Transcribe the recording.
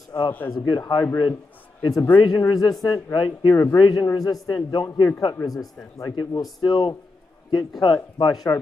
Up as a good hybrid. It's abrasion resistant, right? Here abrasion resistant, don't hear cut resistant. Like it will still get cut by sharp.